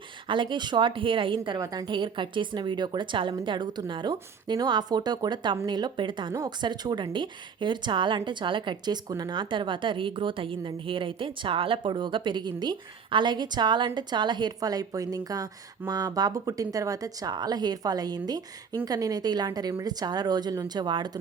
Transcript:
అలాగే short hair అయిన తర్వాత, అంటే హెయిర్ కట్ చేసిన వీడియో కూడా చాలామంది అడుగుతున్నారు. నేను ఆ ఫోటో కూడా థంబ్నెయిల్లో పెడతాను, ఒకసారి చూడండి. హెయిర్ చాలా అంటే చాలా కట్ చేసుకున్నాను. ఆ తర్వాత రీగ్రోత్ అయ్యిందండి. హెయిర్ అయితే చాలా పొడవుగా పెరిగింది. అలాగే చాలా అంటే చాలా హెయిర్ ఫాల్ అయిపోయింది. ఇంకా మా బాబు పుట్టిన తర్వాత చాలా హెయిర్ ఫాల్ అయ్యింది. ఇంకా నేనైతే ఇలాంటి రెమెడీస్ చాలా రోజుల నుంచే వాడుతున్నాను.